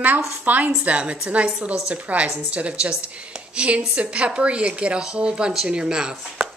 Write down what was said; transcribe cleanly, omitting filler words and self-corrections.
Mouth finds them. It's a nice little surprise. Instead of just hints of pepper, you get a whole bunch in your mouth.